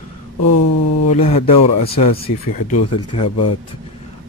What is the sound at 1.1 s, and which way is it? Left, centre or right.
Speech, centre.